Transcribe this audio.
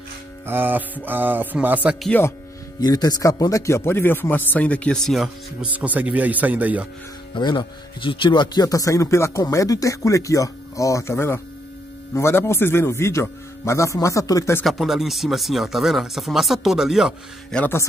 A fumaça aqui, ó. E ele tá escapando aqui, ó. Pode ver a fumaça saindo aqui assim, ó. Se vocês conseguem ver aí saindo aí, ó. Tá vendo? A gente tirou aqui, ó. Tá saindo pela colmeia do intercooler aqui, ó. Ó, tá vendo? Não vai dar pra vocês verem no vídeo, ó. Mas a fumaça toda que tá escapando ali em cima, assim, ó. Tá vendo? Essa fumaça toda ali, ó. Ela tá